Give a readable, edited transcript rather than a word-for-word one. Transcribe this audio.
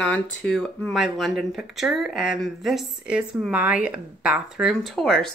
On to my London picture, and this is my bathroom tour.